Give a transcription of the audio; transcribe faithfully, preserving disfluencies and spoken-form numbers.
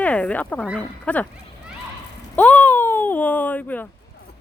왜 아빠가 안 해? 가자. 오, 와, 이거야.